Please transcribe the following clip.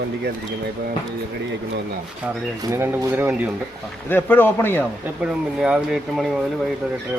വണ്ടിക്കകത്തിരിക്കുന്നത്. ഇപ്പം റെഡി ആയിക്കൊണ്ട് വന്നതാണ്. പിന്നെ രണ്ട് കുതിര വണ്ടിയുണ്ട്. ഇത് എപ്പോഴും ഓപ്പണിംഗ് ആണ്? എപ്പോഴും പിന്നെ രാവിലെ 8 മണി മുതൽ വൈകിട്ട് ഒരു 8:30.